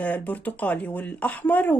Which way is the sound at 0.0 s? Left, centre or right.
Centre.